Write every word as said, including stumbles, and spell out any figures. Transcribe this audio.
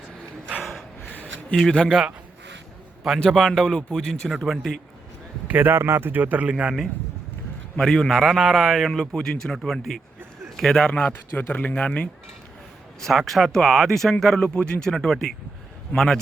ఈ విధంగా పంచపాండవులు పూజించినటువంటి కేదార్నాథ్ జ్యోతిర్లింగాన్ని మరియు నరనారాయణులు పూజించినటువంటి కేదార్నాథ్ జ్యోతిర్లింగాన్ని, సాక్షాత్తు ఆదిశంకరులు పూజించినటువంటి మన.